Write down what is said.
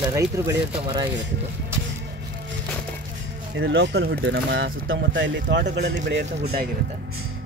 ರೈತರು ಬೆಳೆಯುವಂಥ ಮರ ಆಗಿರುತ್ತೆ ಇದು. ಇದು ಲೋಕಲ್ ಹುಡ್ಡು, ನಮ್ಮ ಸುತ್ತಮುತ್ತ ಇಲ್ಲಿ ತೋಟಗಳಲ್ಲಿ ಬೆಳೆಯುವಂಥ ಹುಡ್ಡಾಗಿರುತ್ತೆ.